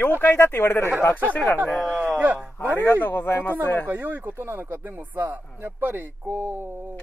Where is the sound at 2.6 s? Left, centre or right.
Left.